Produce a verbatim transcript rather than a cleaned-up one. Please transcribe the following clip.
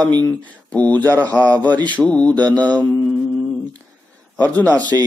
Pujarha Varishudana. Arjuna said.